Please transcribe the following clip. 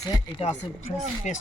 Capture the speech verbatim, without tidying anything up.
এটা আছে ফ্রেন্ডস।